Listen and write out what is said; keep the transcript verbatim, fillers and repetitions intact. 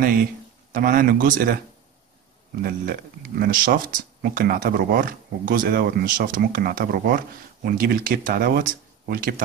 إيه؟ ده معناه ان الجزء ده من ال... من ال shaft ممكن نعتبره بار، والجزء دوت من ال shaft ممكن نعتبره بار، ونجيب ال K بتاع دوت وال K بتاع.